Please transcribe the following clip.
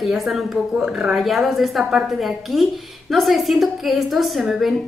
Que ya están un poco rayados de esta parte de aquí. No sé, siento que estos se me ven